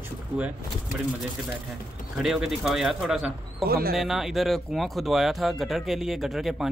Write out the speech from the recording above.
छुटकू है, बड़े मज़े से बैठा है। खड़े होके दिखाओ यार थोड़ा सा। तो हमने ना इधर कुआं खुदवाया था गटर के लिए, गटर के पानी।